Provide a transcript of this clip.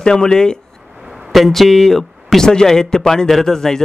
असल्यामुळे त्यांची पिसं जी आहेत ते पाणी धरतच नाही.